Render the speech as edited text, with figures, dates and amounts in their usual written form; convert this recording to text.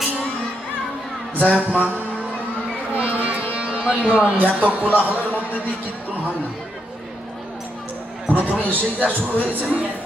যাই হোক মা, এত কোলাহলের মধ্যে দিয়ে কীর্তন হয় না। প্রথমে এসেই যা শুরু হয়েছে না।